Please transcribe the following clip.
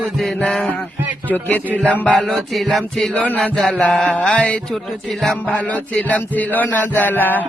বোঝে না। চোখে ছিলাম ভালো ছিলাম, ছিল না জ্বালা। ছোট ছিলাম ভালো ছিলাম, ছিল না জ্বালা।